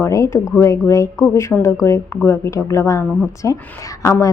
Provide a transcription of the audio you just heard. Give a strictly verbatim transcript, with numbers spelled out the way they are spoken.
তো ঘুরাই ঘুরাই খুবই সুন্দর করে গুঁড়া পিঠাগুলো বানানো হচ্ছে। আমার।